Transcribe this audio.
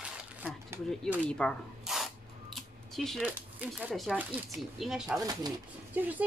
看，这不是又一包。其实用小铁箱一挤，应该啥问题没有，就是这。